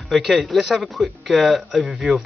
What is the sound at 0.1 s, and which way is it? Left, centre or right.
Speech, centre.